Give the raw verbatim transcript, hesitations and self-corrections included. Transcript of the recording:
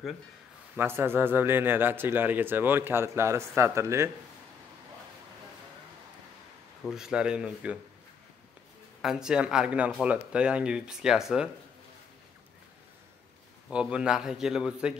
Massa заземление datchiklarigacha bor, kalitlari statorli. Ko'rishlaring mumkin. Ancha ham original holatda, yangi выпуска si. Hop, bu narxiga kelib o'tsak.